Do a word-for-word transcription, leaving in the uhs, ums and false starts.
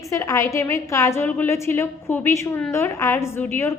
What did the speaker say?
এর আইটেমের কাজলগুলো ছিল খুবই সুন্দর, আর জুডিওর।